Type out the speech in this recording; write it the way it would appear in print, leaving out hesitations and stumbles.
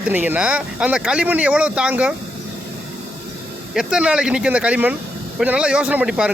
ஊற்றுனீங்கன்னா அந்த களிமண் எவ்வளோ தாங்கும்? எத்தனை நாளைக்கு நிற்கும் அந்த களிமண்? கொஞ்சம் நல்லா யோசனை பண்ணி பாருங்கள்.